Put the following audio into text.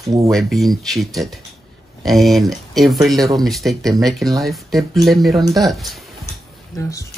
We were being cheated. And every little mistake they make in life, they blame it on that. That's